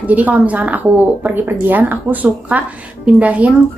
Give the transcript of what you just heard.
Jadi kalau misalkan aku pergi-pergian, aku suka pindahin.